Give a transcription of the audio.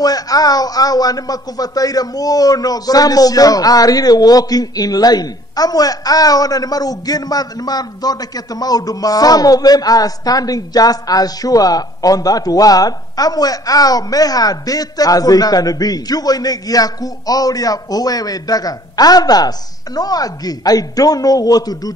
Amwe ao awa nĩ makũbataire mũno ngoro-inĩ Some of them ciao. are really walking in line. Amwe ao ona nĩ marũngĩ nĩ mathondekete maũndũ mao. Some of them are standing just as sure on that word Amwe ao mehandĩte as they kũna can be. kiugo-inĩ gĩaku o ũrĩa we wendaga. Others, No angĩ, I don't know what to do.